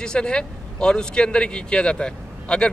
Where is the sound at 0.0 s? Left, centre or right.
Centre.